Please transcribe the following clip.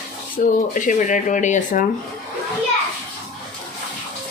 So अशे बटाटवडे आसा.